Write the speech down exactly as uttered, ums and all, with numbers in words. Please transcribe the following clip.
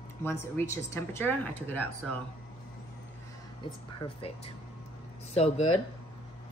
Once it reaches temperature, I took it out, so it's perfect. So good.